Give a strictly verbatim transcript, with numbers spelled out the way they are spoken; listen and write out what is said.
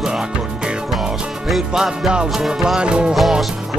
I couldn't get across. Paid five dollars for a blind old horse.